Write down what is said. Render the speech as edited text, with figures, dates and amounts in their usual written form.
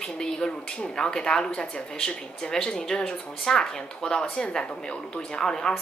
频的一个 routine，然后给大家录一下减肥视频。减肥视频真的是从夏天拖到了现在都没有录，都已经2024。